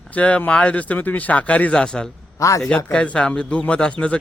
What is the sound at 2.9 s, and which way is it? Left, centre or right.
Speech, centre.